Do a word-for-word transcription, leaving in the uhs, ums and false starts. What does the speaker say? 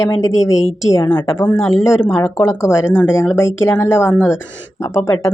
വേണ്ടി വെയിറ്റ് ചെയ്യാണ് കേട്ടോ. അപ്പം നല്ലൊരു മഴക്കോളൊക്കെ വരുന്നുണ്ട്. ഞങ്ങൾ ബൈക്കിലാണല്ലോ വന്നത്. അപ്പോൾ പെട്ടെന്ന്.